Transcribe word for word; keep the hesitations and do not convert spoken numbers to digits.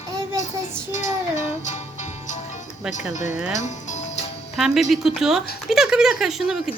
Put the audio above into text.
Evet, açıyorum. Bakalım. Pembe bir kutu. Bir dakika, bir dakika, şuna bakın.